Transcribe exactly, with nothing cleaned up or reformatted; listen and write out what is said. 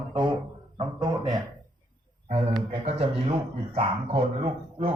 ตุ๊น้องตุ๊เนี่ย เออแกก็จะมีลูกอีกสามคนลูกลูก